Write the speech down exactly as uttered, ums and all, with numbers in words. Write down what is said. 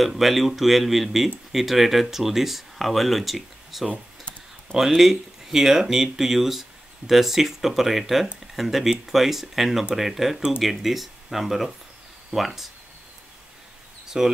Value twelve will be iterated through this our logic. So only here need to use the shift operator and the bitwise AND operator to get this number of ones. So.